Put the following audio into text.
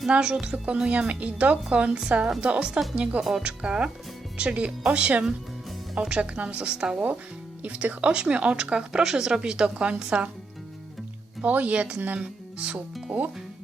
Narzut wykonujemy i do końca, do ostatniego oczka, czyli 8 oczek nam zostało. I w tych 8 oczkach proszę zrobić do końca po jednym słupku.